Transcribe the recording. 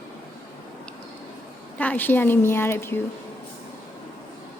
ဒါအရှေ့ကနေမြင်ရတဲ့ view။